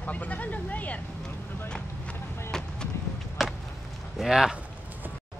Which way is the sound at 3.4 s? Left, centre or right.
Centre.